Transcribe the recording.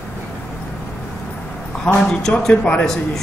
हाँ जी, चौथे पारे से ये।